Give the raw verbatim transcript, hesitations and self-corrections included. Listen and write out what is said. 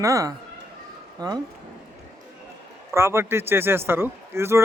Property చేసేస్తారు. ఇది చూడ.